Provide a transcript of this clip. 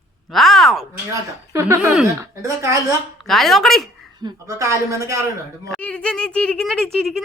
വാവ്. ഇങ്ങനെ ആക്കാം. എന്റെ കാലിതാ. കാല് നോക്കടി. അപ്പൊ കാലുമെന്ന് കയറുണ്ട്. ചിരിച്ച് നീ ചിരിക്കുന്നടി, ചിരിക്കുന്ന.